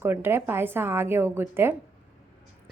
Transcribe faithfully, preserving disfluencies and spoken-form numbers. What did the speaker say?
ಪಾಯಸ ಹಾಗೆ ಹೋಗುತ್ತೆ.